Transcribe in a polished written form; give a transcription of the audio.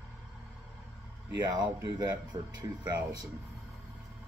Yeah, I'll do that for 2,000.